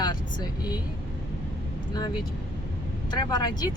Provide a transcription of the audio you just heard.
І навіть треба радіти.